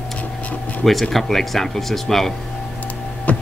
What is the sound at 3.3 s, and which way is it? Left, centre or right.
Music, left.